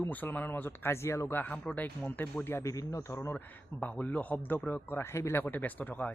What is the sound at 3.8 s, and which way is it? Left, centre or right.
Speech, centre.